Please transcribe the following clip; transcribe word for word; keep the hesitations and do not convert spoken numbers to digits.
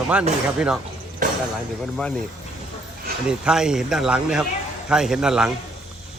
ประมาณนี้ครับพี่น้องด้านหลังเดี๋ยวประมาณนี้ อันนี้ท้ายเห็นด้านหลังนะครับท้ายเห็นด้านหลัง